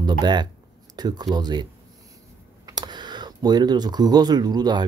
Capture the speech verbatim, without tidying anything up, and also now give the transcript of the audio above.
The back to close it. 뭐 예를 들어서 그것을 누르다 할.